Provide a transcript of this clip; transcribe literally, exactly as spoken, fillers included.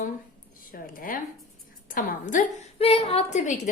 Şöyle. Tamamdır. Ve Abdi Bey'i de